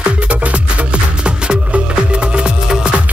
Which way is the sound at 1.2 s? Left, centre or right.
Right.